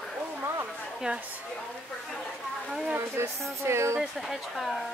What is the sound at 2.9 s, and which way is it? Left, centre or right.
A woman's voice, right.